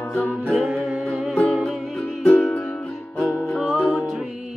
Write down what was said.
Someday, oh, dream.